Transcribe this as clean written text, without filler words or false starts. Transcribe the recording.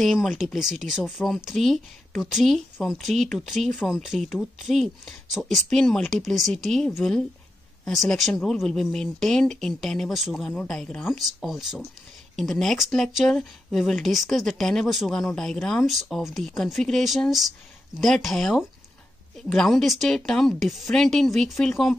Same multiplicity. So from 3 to 3, from 3 to 3, from 3 to 3. So spin multiplicity will selection rule will be maintained in Tanabe-Sugano diagrams also. In the next lecture, we will discuss the Tanabe-Sugano diagrams of the configurations that have ground state term different in weak field complex.